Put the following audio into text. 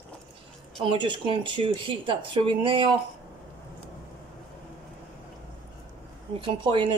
And we're just going to heat that through in there. You can put in